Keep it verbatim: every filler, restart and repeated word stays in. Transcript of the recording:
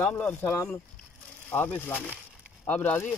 सलाम लो, अब सलाम लो, आप भी सलाम लो, आप राजी।